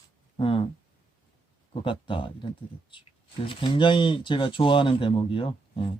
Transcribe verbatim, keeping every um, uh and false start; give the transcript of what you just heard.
어, 것 같다 이런 뜻이죠. 그래서 굉장히 제가 좋아하는 대목이요. 예.